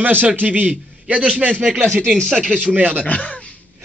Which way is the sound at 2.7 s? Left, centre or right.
Right.